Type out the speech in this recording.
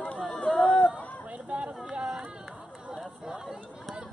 Way to battle, Kiara. That's right.